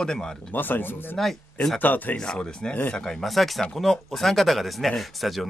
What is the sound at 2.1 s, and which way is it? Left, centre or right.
Speech, centre.